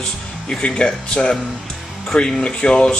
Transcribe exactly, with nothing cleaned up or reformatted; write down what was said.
You can get um, cream liqueurs.